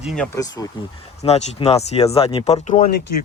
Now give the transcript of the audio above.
Сидіння присутні. Значить, у нас є задні парктроніки.